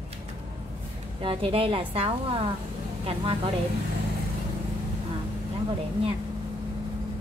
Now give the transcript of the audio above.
Rồi thì đây là 6 cành hoa cổ điển, gắn cổ điển nha.